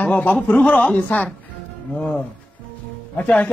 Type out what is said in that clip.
O, babu phwrwng horo? Sir. O. Acha, acha.